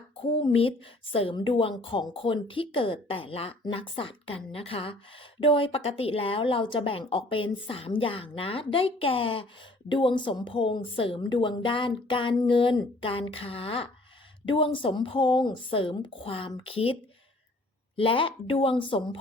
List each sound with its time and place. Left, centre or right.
0.2 s a woman's voice: left